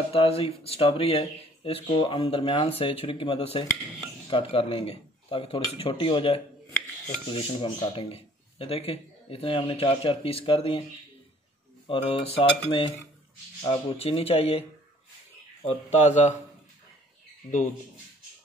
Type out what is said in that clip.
ताज़ी स्ट्रॉबेरी है, इसको हम दरमियान से छुरी की मदद से कट कर लेंगे ताकि थोड़ी सी छोटी हो जाए। इस पोजीशन को हम काटेंगे। ये देखिए, इतने हमने चार चार पीस कर दिए। और साथ में आपको चीनी चाहिए और ताज़ा दूध।